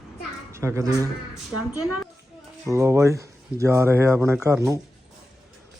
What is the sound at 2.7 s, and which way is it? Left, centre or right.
Speech, centre.